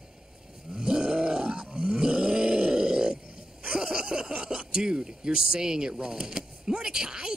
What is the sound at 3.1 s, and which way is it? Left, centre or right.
Grunt, right.